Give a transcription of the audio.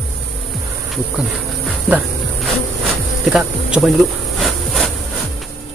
Bukan. Bentar. Kita cobain dulu.